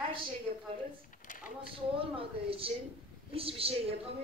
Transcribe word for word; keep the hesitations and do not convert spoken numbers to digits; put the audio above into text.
Her şey yaparız ama su olmadığı için hiçbir şey yapamıyoruz.